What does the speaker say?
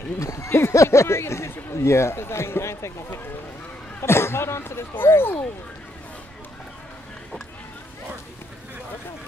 Can Kamari get a picture, please? Yeah. Because I ain't take no picture with him. Come on, hold on to this door. Ooh.